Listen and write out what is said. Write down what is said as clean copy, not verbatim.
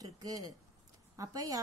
இருக்கு. அப்போ.